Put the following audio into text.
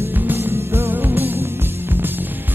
No.